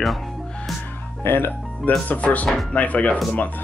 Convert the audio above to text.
And that's the first knife I got for the month.